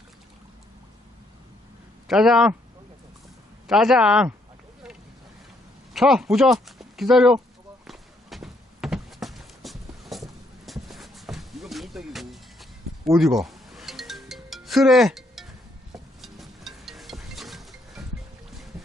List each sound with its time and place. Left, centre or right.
2.0 s a man's voice: centre
3.7 s a man's voice: centre
5.9 s speech: centre
7.9 s walk: centre
10.7 s a sound: centre
13.1 s speech: centre
13.4 s music: centre